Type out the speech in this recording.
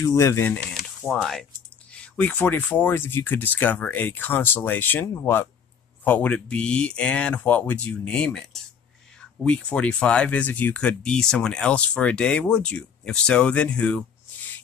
You live in and why? Week 44 is if you could discover a constellation, what would it be and what would you name it? Week 45 is if you could be someone else for a day, would you? If so, then who?